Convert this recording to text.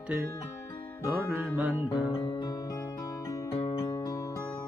때 너를 만나.